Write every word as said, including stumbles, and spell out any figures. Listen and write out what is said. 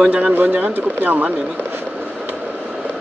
Goncangan-goncangan cukup nyaman ini.